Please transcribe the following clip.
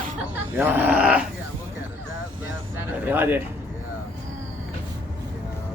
Ya. Hadi hadi.